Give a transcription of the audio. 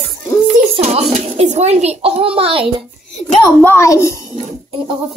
Seesaw is going to be all mine. No, mine. And all.